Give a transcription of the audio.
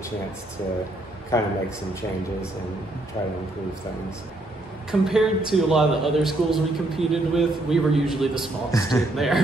Chance to kind of make some changes and try to improve things. Compared to a lot of the other schools we competed with, we were usually the smallest team there.